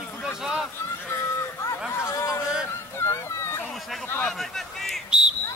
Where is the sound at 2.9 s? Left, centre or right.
Left.